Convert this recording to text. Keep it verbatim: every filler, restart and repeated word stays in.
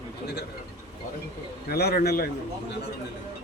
నెల రెండు నెలలు అయిందండి. నెల రెండు నెలలు.